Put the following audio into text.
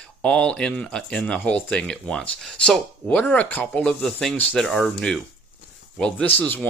all in the whole thing at once. So what are a couple of the things that are new? Well, this is one.